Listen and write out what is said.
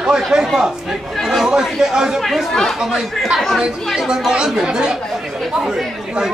Oi, keeper! You're supposed to get those at Christmas. I mean, it went right under him, didn't it?